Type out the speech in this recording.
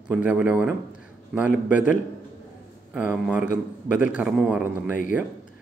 പുനരവലോകനം. 4 ബദൽ കർമ്മമാർഗം നിർണ്ണയിക്കുക.